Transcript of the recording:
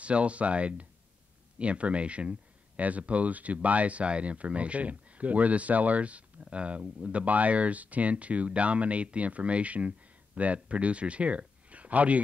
Sell-side information as opposed to buy-side information. Okay, good. We're the sellers. The buyers tend to dominate the information that producers hear. How do you